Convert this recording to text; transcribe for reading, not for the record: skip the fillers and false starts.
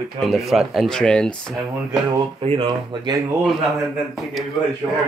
In the front entrance. I want to get old, you know, like getting old now and then take everybody show.